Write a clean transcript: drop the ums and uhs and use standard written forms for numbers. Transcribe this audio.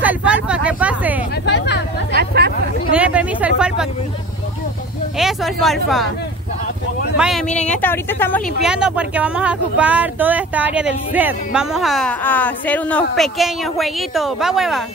Alfalfa, que pase. Alfalfa, alfalfa. Dile permiso, alfalfa. Eso, alfalfa. Vaya, miren, esta ahorita estamos limpiando porque vamos a ocupar toda esta área del set. Vamos a hacer unos pequeños jueguitos. ¿Va, hueva?